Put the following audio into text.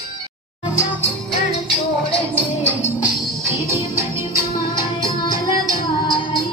રણ છોડ છે, એને મને માયા લગાડી.